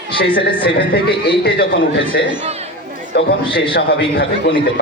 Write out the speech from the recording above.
সেই ছেলে 7 থেকে 8-এ যখন উঠেছে তখন সে স্বাভাবিকভাবে গণিতে।